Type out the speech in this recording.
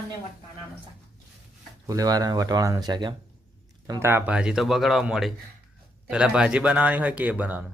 અને વટાણાનું શાક. ફુલેવાર અને વટવાણાનું શાક એમ? તમ તો આ ભાજી તો બગડવા મોડી. પેલા ભાજી બનાવવાની હોય કે એ બનાવવાનું?